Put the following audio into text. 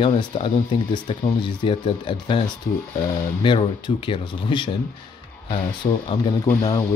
Honest, I don't think this technology is yet that advanced to mirror 2K resolution. So I'm gonna go now.